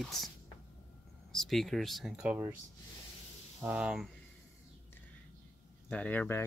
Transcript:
Speakers and covers. That airbag.